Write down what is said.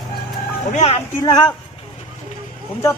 ผมมีอาหารกินแล้วครับ ผมจะ